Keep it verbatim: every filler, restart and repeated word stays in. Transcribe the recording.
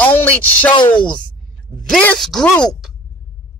only chose this group.